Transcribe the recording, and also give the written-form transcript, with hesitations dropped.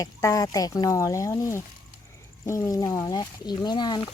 ตกตาแตกหน่อแล้วนี่ นี่มีหน่อแล้ว อีกไม่นาน